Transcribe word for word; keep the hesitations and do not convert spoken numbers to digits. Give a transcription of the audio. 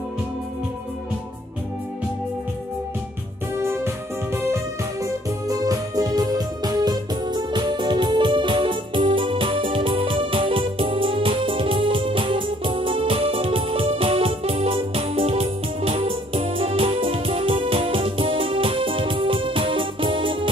(no speech)